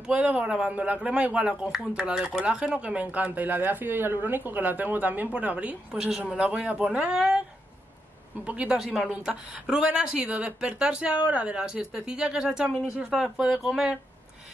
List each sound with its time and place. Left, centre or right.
0.0 s speech: centre
1.5 s speech: centre; by 5.8 s right
5.9 s speech: centre
8.5 s speech: right
8.7 s a woman's voice: centre
9.1 s speech: centre